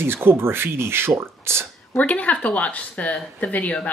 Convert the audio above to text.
These cool graffiti shorts. We're gonna have to watch the video about